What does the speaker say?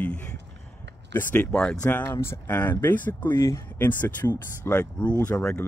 the state bar exams and basically institutes like rules and regulations.